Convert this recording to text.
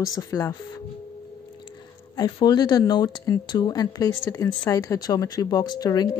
Dose of love. I folded a note in two and placed it inside her geometry box to ring.